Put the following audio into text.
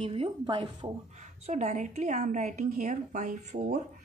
Give you y4. So directly I am writing here y4.